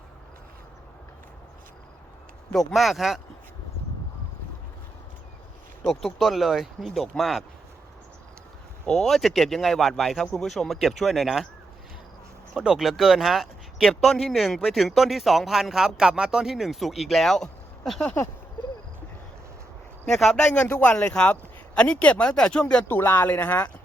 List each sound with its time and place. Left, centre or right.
2.5 s speech: centre
5.9 s speech: centre
8.9 s speech: centre
12.5 s speech: centre
20.1 s speech: centre
20.3 s speech: centre
20.7 s a man's voice: left
20.9 s speech: centre
22.9 s speech: left